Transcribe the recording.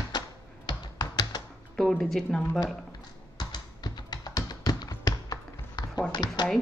2-digit number 45.